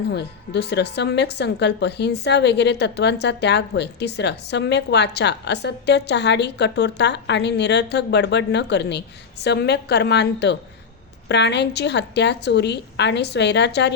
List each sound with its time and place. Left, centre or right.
0.1 s a woman's voice: left